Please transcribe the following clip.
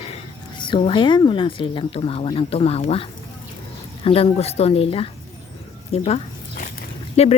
So, hayaan mo lang silang tumawa ng tumawa hanggang gusto nila. 'Di ba? Libre.